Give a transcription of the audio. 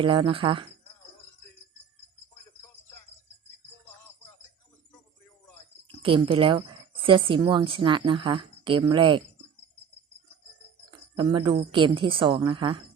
แล้วนะคะ เกมไปแล้วเสื้อสีม่วงชนะนะคะ เกมแรก เรามาดูเกมที่สองนะคะ